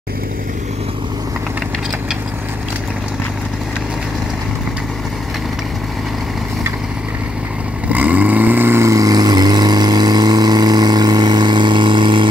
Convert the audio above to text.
(no speech)